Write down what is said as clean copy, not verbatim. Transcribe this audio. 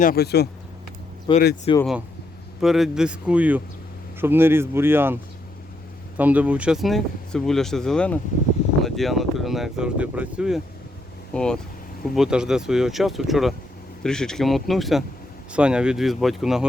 Днях ось перед цього, передискую, щоб не ріс бур'ян. Там, де був часник, цибуля ще зелена. Надія Анатоліївна, як завжди, працює. От. Кубота жде свого часу. Вчора трішечки мотнувся. Саня відвіз батьку на